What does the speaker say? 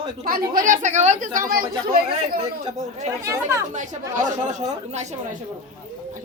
পানি ভরে আছে গা, ওই যে জামাই গোসল হয়ে গেছে গা। সরো সরো সরো। তোমরা আইসা পড়ো, আইসা পড়ো।